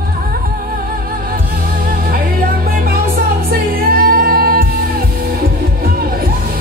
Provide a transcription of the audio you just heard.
ใครยังไม่เมาส่งเสียง